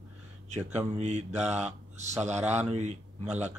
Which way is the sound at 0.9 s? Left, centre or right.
Right.